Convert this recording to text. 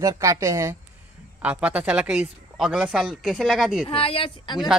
इधर काटे हैं, आप पता चला कि इस अगला साल कैसे लगा दिए थे? हाँ, बुझा।